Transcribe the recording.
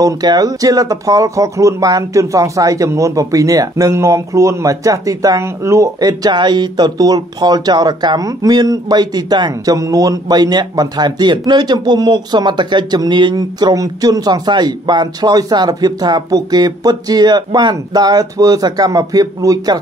ូនកែវ ជាលទ្ធផលឃាត់ខ្លួនបានជនសង្ស័យចំនួន7នាក់ និងនាំខ្លួនម្ចាស់ទីតាំងលក់អេតចាយទទួលផលចោរកម្មមាន3ទីតាំងចំនួន3នាក់បន្ថែមទៀត។ នៅចំពោះមុខសមត្ថកិច្ចជំនាញ ក្រុមជនសង្ស័យបានឆ្លើយសារភាពថា ពួកគេពិតជាបានដើរធ្វើសកម្មភាពលួចកាត់